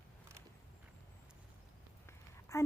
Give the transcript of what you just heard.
อัน